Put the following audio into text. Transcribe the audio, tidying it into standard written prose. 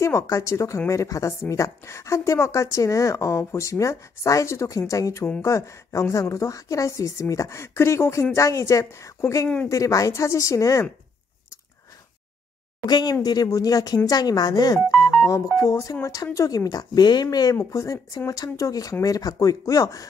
띠 먹갈치도 경매를 받았습니다. 한띠 먹갈치는 보시면 사이즈도 굉장히 좋은 걸 영상으로도 확인할 수 있습니다. 그리고 굉장히 이제 고객님들이 많이 찾으시는, 고객님들이 문의가 굉장히 많은 목포 생물 참조기입니다. 매일매일 목포 생물 참조기 경매를 받고 있고요.